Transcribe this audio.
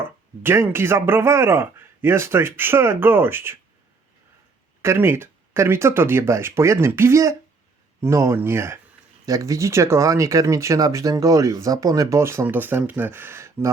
Dzięki za browara! Jesteś przegość! Kermit, Kermit, co to odjebałeś? Po jednym piwie? No nie. Jak widzicie, kochani, Kermit się nabźdęgolił. Zapłony Bosch są dostępne na